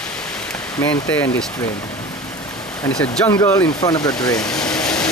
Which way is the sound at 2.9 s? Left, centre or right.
Centre.